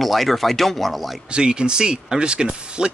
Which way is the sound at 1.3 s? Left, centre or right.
Right.